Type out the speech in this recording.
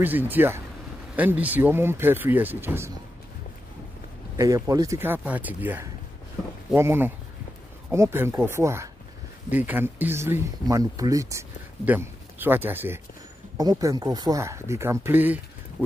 Reason ti a NDC wɔn mpɛ free SHS no, ɛyɛ political party bi a wɔn no wɔn pɛ nkurɔfoɔ a they can easily manipulate them. So ate aseɛ, wɔn pɛ nkurɔfoɔ a they can play.